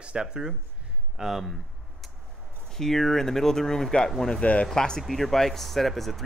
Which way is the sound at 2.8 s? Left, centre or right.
Centre.